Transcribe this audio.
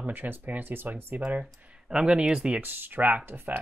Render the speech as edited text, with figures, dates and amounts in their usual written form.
My transparency so I can see better. And I'm going to use the extract effect.